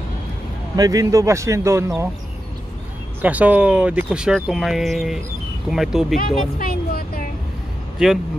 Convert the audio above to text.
May window machine doon, oh. Kaso di ko sure kung may tubig doon. Let's find water. Yun.